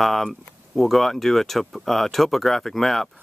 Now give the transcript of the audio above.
We'll go out and do a topographic map.